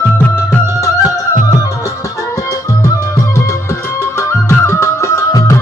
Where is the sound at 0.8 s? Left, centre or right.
Left.